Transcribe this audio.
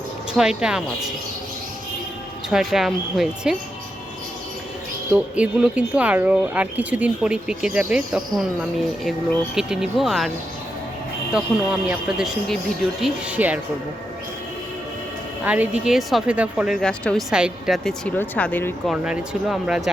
6টা আম আছে, 6টা আম হয়েছে। তো এগুলো কিন্তু আর কিছুদিন পরেই পেকে যাবে, তখন আমি এগুলো কেটে নিব আর তখনও আমি আপনাদের সঙ্গে ভিডিওটি শেয়ার করব। আর এদিকে সফেদা ফলের গাছটা ওই সাইডটাতে ছিল, ছাদের ওই কর্নারে ছিল, আমরা।